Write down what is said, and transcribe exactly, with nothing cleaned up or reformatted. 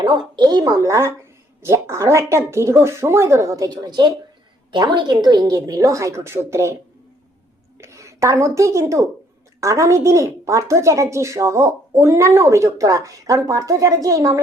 এই মামলা যে আরও একটা দীর্ঘ সময় ধরে হতে চলেছে, তেমনই কিন্তু ইঙ্গিত মিলল হাইকোর্ট সূত্রে। তার মধ্যেই কিন্তু আগামী দিনে পার্থ চ্যাটার্জি সহ অন্যান্য অভিযুক্তরা, কারণ পার্থ চ্যাটার্জি এই মামলা।